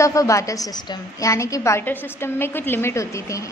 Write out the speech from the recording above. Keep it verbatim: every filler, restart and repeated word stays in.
Of a barter system, यानी कि barter system में कुछ लिमिट होती थी।